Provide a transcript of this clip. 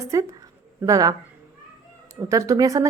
व्यवस्थित. बघा, तर तुम्ही असं.